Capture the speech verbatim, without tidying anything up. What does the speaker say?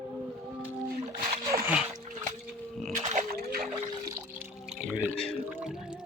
Hmm. Here it is.